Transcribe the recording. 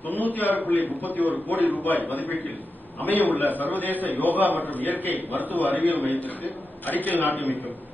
96.31 கோடி ரூபாய் மதிப்பீட்டில் அமைய உள்ள சர்வதேச யோகா மற்றும் இயற்கை மருத்துவ அறிவியல் மையத்திற்கு அடிக்கல் நாட்டியமைக்கும்.